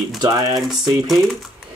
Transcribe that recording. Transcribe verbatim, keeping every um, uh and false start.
Diag C P.